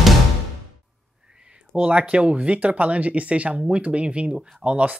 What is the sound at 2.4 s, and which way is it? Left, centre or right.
Speech, right.